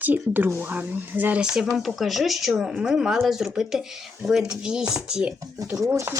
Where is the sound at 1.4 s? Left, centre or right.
Centre.